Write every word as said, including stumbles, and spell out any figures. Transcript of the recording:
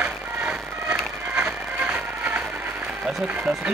Weißt du, das